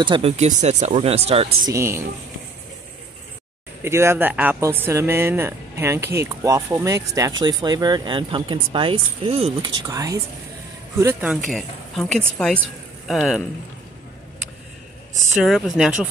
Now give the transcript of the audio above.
The type of gift sets that we're going to start seeing. They do have the apple cinnamon pancake waffle mix, naturally flavored, and pumpkin spice. Ooh, look at you guys. Who'da thunk it? Pumpkin spice syrup with natural